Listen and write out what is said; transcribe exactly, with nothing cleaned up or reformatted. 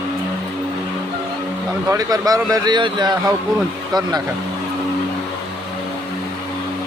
અમે થોડીક વાર બારોબાર રહ્યો એટલે હાવ પૂરું કરી નાખે.